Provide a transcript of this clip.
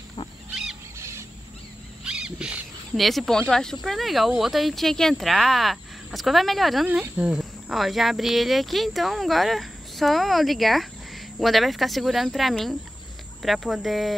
Nesse ponto eu acho super legal. O outro a gente tinha que entrar. As coisas vão melhorando, né? Ó, já abri ele aqui, então agora só ligar. O André vai ficar segurando pra mim, pra poder.